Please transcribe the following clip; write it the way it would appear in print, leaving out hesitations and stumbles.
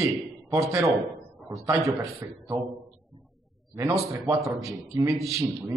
E porterò col taglio perfetto le nostre quattro getti in 25,